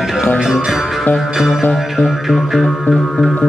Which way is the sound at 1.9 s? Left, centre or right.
Centre.